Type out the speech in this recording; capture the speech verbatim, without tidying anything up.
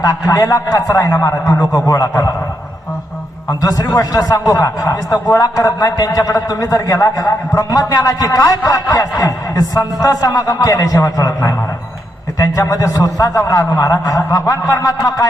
टाकलेला कचरा आहे ना महाराज, ती लोक गोळा करतात. आणि दुसरी गोष्ट सांगू का, नुसतं गोळा करत नाही. त्यांच्याकडे तुम्ही जर गेला, ब्रह्मज्ञानाची काय प्राप्ती असते ते संत समागम केल्याशिवाय कळत नाही महाराज. त्यांच्यामध्ये स्वतः जाऊन आलो महाराज. भगवान परमात्मा काय.